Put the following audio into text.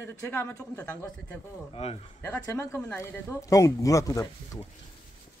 제가 아마 조금 더 담갔을 테고 아유. 내가 쟤만큼은 아니래도 형 누나 또 잡. 또.